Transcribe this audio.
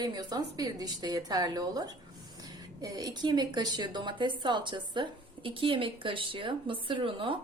Sevmiyorsanız bir diş de yeterli olur. 2 yemek kaşığı domates salçası, 2 yemek kaşığı mısır unu.